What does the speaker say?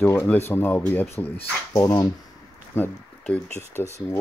Do it unless I know I'll be absolutely spot on. That dude just does some work.